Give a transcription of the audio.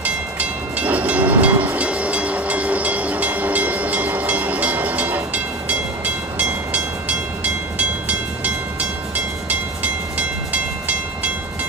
(no speech)